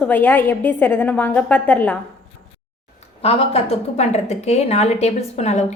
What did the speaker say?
சுவையாக எப்படி செய்கிறதுன்னு வாங்க பார்த்துடலாம். பாவக்காய் தொக்கு பண்ணுறதுக்கு 4 டேபிள் ஸ்பூன் அளவுக்கு.